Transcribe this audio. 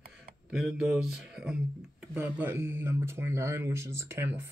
Then it does by button number 29, which is camera.